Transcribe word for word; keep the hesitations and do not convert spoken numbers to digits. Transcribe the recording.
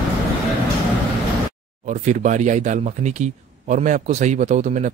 और फिर बारी आई दाल मखनी की। और मैं आपको सही बताऊँ तो मैंने।